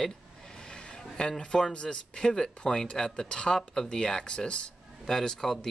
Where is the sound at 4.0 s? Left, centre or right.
Left.